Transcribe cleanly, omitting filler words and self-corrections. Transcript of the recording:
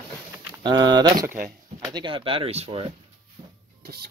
That's okay. I think I have batteries for it.